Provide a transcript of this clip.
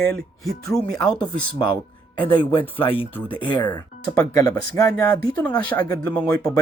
He threw me out of his mouth and I went flying through the air. Sa pagkalabas nga niya, dito na nga siya agad lumangoy pabalik.